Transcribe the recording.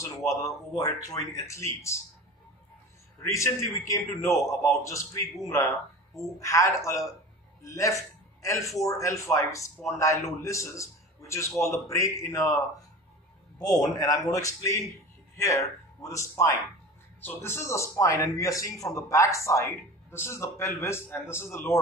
Who are the overhead throwing athletes. Recently, we came to know about Jasprit Bumrah, who had a left L4, L5 spondylolysis, which is called the break in a bone, and I'm going to explain here with a spine. So this is a spine, and we are seeing from the back side, this is the pelvis and this is the lower